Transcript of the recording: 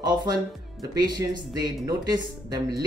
Often the patients, they notice them